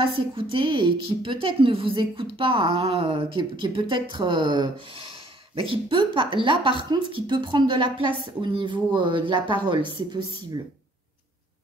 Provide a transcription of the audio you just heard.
S'écouter et qui peut-être ne vous écoute pas, hein, qui est peut-être... qui peut pas, là par contre, qui peut prendre de la place au niveau de la parole, c'est possible.